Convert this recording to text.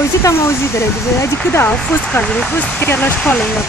Auzit, am auzit, adică da, au fost cazuri, au fost chiar la școală.